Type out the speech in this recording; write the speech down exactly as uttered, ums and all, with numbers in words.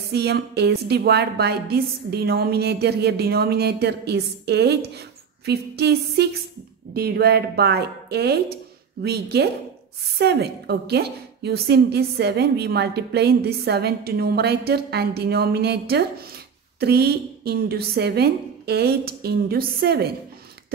C M is divided by this denominator. Here denominator is eight. fifty-six divided by eight, we get seven. Okay, using this seven, we multiply this seven to numerator and denominator. three into seven, eight into seven.